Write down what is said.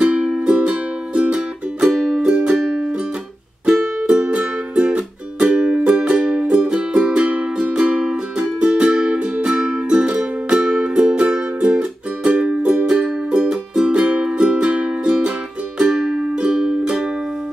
(no speech)